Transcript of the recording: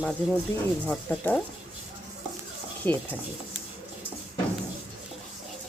মাঝে মধ্যেই এই ভর্তাটা খেয়ে থাকি।